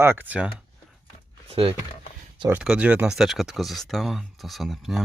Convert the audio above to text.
Akcja. Cyk. Cóż, tylko 19 tylko została. To sobie napniemy.